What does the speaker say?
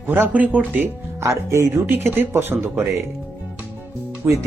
ঘোরাঘুরি করতে আর এই রুটি খেতে পছন্দ করে। কুয়েতি।